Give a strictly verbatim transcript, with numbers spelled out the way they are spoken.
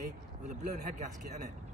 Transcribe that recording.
With a blown head gasket, innit?